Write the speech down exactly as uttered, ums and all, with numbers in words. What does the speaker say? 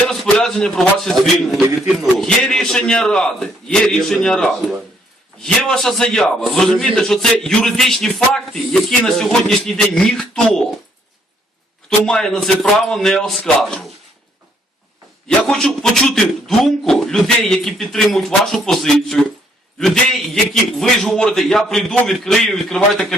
Розпорядження про ваше звільнення. Легітимного Є рішення ради. Є рішення ради. Є ваша заява. Ви розумієте, що це юридичні факти, які на сьогоднішній день ніхто, хто має на це право, не оскаржив. Я хочу почути думку людей, які підтримують вашу позицію, людей, які ви ж говорите: "Я прийду, відкрию, відкривайте кабінет".